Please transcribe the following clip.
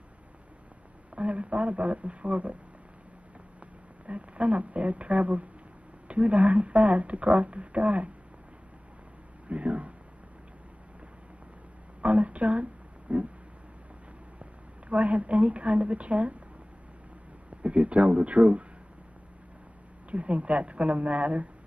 I never thought about it before, but that sun up there travels too darn fast across the sky. Yeah. Honest, John? Hmm? Do I have any kind of a chance? If you tell the truth. Do you think that's going to matter?